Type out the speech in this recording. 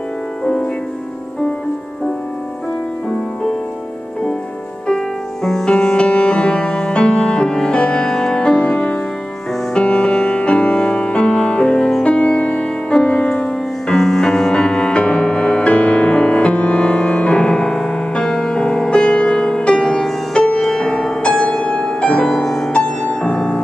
(no speech)